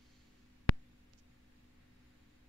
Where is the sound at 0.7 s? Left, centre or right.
Left.